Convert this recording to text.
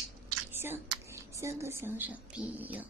像个小傻逼一样。